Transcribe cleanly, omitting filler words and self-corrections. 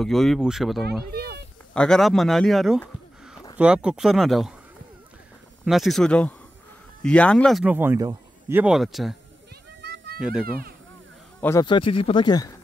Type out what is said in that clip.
वो भी पूछ के बताऊंगा। अगर आप मनाली आ रहे हो तो आप कुकसर ना जाओ, ना सिसु जाओ, यांगला स्नो पॉइंट आओ, ये बहुत अच्छा है। ये देखो, और सबसे अच्छी चीज़ पता क्या है?